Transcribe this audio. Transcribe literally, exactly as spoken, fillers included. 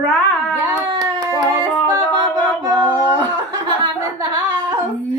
Yes! Ba, ba, ba, ba. I'm in the house.